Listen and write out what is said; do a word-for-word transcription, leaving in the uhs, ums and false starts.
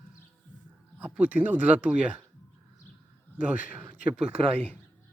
A Putin odlatuje do ciepłych krajów.